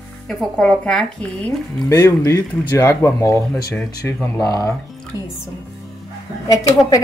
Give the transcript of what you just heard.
Eu vou colocar aqui. Meio litro de água morna, gente. Vamos lá. Isso. E aqui eu vou pegar.